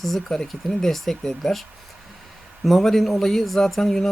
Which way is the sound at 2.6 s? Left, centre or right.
Centre.